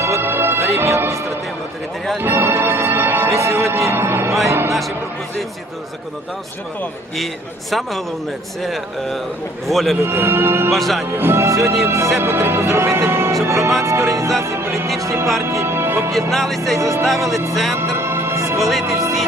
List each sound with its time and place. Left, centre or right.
0.0 s music: right
3.5 s speech: right
7.7 s speech: centre
10.0 s speech: right
10.7 s speech: centre
11.2 s speech: right
13.3 s music: right
15.0 s speech: right
16.1 s speech: centre
16.7 s music: right
17.5 s speech: centre
17.7 s music: right
18.6 s speech: centre
18.9 s music: right